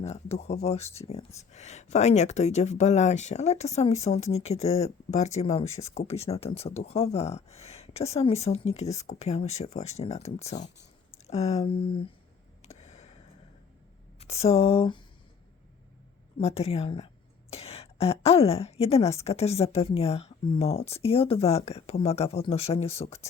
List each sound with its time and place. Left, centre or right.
0.0 s a woman's voice: left
12.6 s a sound: left
14.2 s speech: left
16.4 s a woman's voice: left